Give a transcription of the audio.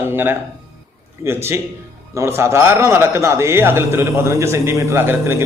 അങ്ങനെ വെച്ച് നമ്മൾ സാധാരണ നടക്കുന്ന അതേ അകലത്തിൽ ഒരു 15 സെൻറ്റിമീറ്റർ അകലത്തിലെങ്കിലും.